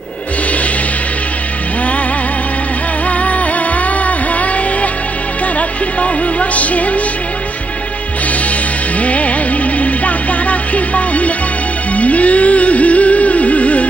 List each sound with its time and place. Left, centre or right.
3.1 s music: left
5.6 s music: left
9.0 s music: left